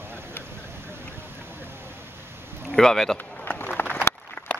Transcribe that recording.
Hyvä veto.